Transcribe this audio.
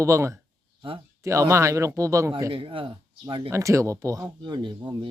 เบิ่งอะ ฮะ ที่เอามาให้หลวงปู่เบิ่งแต่ บัดนี้ เออ บัดนี้ มันถืกบ่ปู่ เอ้า อยู่นี่บ่มี